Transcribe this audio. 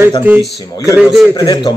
Tantissimo. Io l'ho sempre detto.